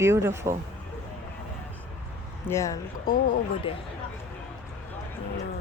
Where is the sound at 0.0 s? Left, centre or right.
Centre.